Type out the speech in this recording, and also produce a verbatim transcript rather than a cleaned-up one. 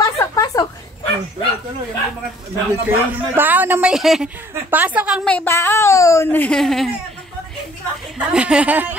Pasok, pasok. Baon na may... Pasok ang may baon.